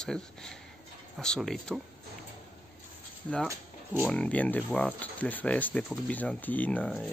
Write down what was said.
À Soleto, là où on vient de voir toutes les fresques d'époque byzantine.